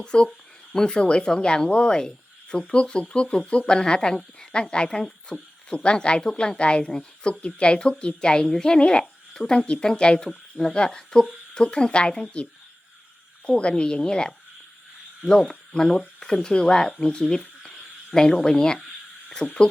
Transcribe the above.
สุขมึงเสวยสองอย่างโว้ยสุขทุกข์สุขทุกข์สุขทุกข์ปัญหาทางร่างกายทั้งสุขสุขร่างกายทุกข์ร่างกายสุขจิตใจทุกข์จิตใจอยู่แค่นี้แหละทุกข์ทั้งจิตทั้งใจทุกข์แล้วก็ทุกข์ทุกข์ทั้งกายทั้งจิต คู่กันอยู่อย่างนี้แหละ โลกมนุษย์ขึ้นชื่อว่ามีชีวิต ในโลกใบนี้ สุขทุกข์